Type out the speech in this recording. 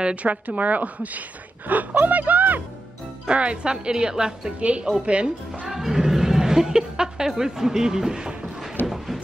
A truck tomorrow. She's like, oh my God! All right, some idiot left the gate open. It was me.